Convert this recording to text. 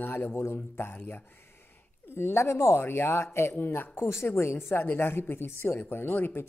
O volontaria. La memoria è una conseguenza della ripetizione. Quando noi